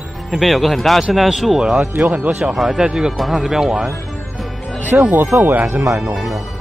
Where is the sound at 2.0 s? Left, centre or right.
Right.